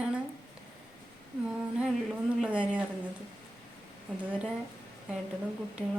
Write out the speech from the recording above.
ആണ് മോനേ ഉള്ളൂ എന്നുള്ള കാര്യം അറിഞ്ഞത്. അതുവരെ ഏട്ടനും കുട്ടികളും.